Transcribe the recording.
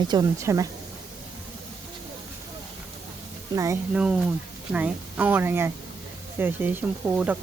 จนใช่ไหม ไหนนู่นไหนอ๋อนั่นไง เสื้อสีชมพูดอก